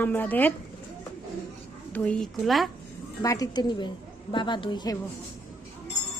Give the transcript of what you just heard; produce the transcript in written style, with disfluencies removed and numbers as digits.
আমাদের দইগুলা বাটিতে নিবে, বাবা দই খাইব।